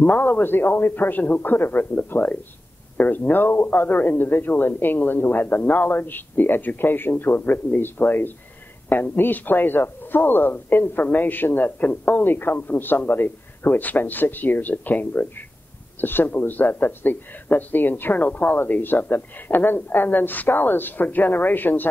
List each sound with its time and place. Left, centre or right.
0.0 s speech: left